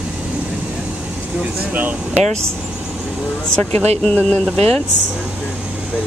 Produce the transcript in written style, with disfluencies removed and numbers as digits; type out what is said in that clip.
Air's circulating in the vents.